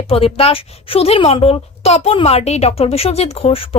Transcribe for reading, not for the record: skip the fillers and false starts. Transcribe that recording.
Pradip Das, Sudhir Mondal, Tapan Mardi, doctor Biswajit Ghosh.